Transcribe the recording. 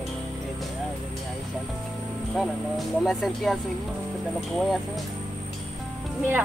Venía diciendo que, bueno, no me sentía seguro de lo que voy a hacer. Mira.